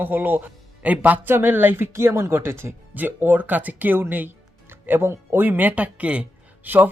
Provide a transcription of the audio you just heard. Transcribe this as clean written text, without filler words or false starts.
হলো, এই বাচ্চা মেয়ের লাইফে কি এমন ঘটেছে যে ওর কাছে কেউ নেই, এবং ওই মেয়েটা কে, সব।